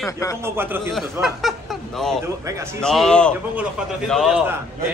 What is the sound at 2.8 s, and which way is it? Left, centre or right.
A man's voice, centre.